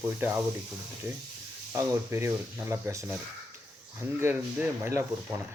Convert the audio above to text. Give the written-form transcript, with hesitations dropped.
போயிட்டு ஆவடி கொடுத்துட்டு அங்கே ஒரு பெரியவர் நல்லா பேசினார். அங்கேருந்து மயிலாப்பூர் போனேன்.